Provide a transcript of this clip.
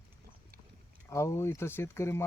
अहो, इथं शेतकरी.